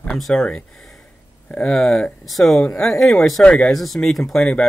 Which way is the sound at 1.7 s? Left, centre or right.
Centre.